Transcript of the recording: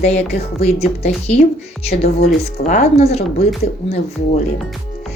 Деяких видів птахів ще доволі складно зробити у неволі.